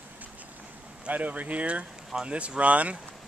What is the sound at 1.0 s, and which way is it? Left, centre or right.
Speech, right.